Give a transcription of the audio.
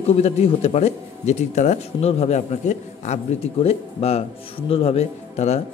কবিতাটি হতে পারে যেটি তারা সুন্দরভাবে আপনাকে আবৃত্তি করে বা সুন্দরভাবে তারা।